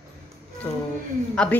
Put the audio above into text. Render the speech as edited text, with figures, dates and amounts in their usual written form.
तो अभी।